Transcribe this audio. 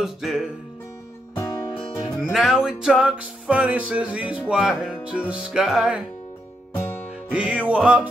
Dead. And now he talks funny, says he's wired to the sky. He walks.